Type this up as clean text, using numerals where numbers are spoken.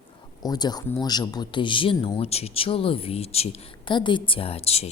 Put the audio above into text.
Одяг може бути жіночий, чоловічий та дитячий.